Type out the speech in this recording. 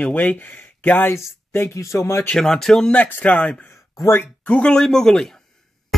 Away. Guys, thank you so much, and until next time, great googly moogly.